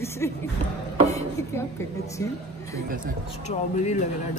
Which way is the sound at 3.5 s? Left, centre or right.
Centre.